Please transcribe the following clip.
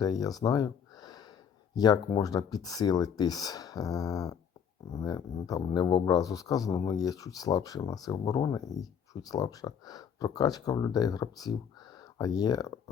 Я знаю, як можна підсилитись, не, там, не в образу сказано, але є чуть слабші в нас і оборона, і чуть слабша прокачка в людей, гравців, а є.